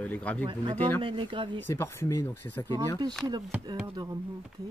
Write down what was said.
Les graviers que vous mettez là, les graviers. C'est parfumé, donc c'est ça qui est bien. Pour empêcher l'odeur de remonter.